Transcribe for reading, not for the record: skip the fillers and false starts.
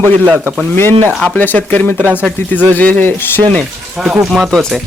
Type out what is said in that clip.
बघितलं जातं, पण मेन आपल्या शेतकरी मित्रांसाठी तिचं जे शेण आहे ते खूप महत्वाचं आहे.